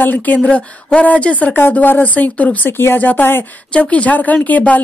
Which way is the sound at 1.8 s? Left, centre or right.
Left.